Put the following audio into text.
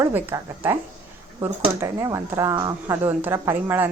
ಹುರ್ಕೊಳ್ಬೇಕಾಗತ್ತೆ. ಹುರ್ಕೊಂಡ್ರೇ ಒಂಥರ ಅದು ಒಂಥರ ಪರಿಮಳ.